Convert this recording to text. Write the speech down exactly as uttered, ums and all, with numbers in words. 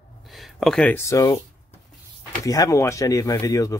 Okay, so if you haven't watched any of my videos before,